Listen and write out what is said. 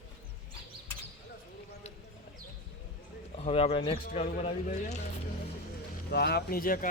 હવે આપણે next car ઉપર આવી જઈએ. તો આ આપણી જે કાર.